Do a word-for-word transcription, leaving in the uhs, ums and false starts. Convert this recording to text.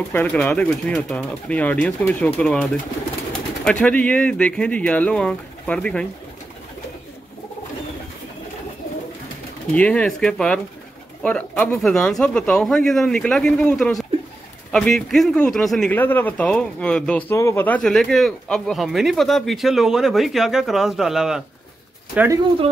पैर करा दे, कुछ नहीं होता, अपनी ऑडियंस को भी शो करवा दे। अच्छा जी, ये देखें जी, येलो आंख पर दिखाई, ये है इसके पर। और अब फैजान साहब बताओ, हाँ ये ज़रा निकला किन कबूतरों से, अभी किन कबूतरों से निकला ज़रा बताओ, दोस्तों को पता चले कि अब हमें नहीं पता पीछे लोगों ने भाई क्या क्या क्रॉस डाला हुआ है। टैडी कबूतरों।